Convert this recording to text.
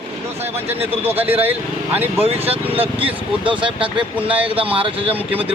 उद्धव साहेबांच्या नेतृत्वाखाली राहील आणि भविष्यात नक्कीच उद्धवसाहेब ठाकरे पुन्हा एकदा महाराष्ट्राच्या मुख्यमंत्री.